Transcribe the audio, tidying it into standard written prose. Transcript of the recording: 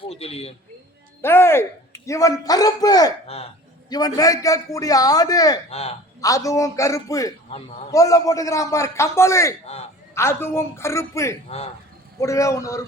தெரியும். டேய், இவன் கருப்பு. இவன் மேய்க்கக்கூடிய ஆடு அதுவும் கருப்பு. தோல்ல போட்டுக்கிறான் பார் கம்பளி, அதுவும் கருப்பு. கூடவே ஒண்ணு வரும்.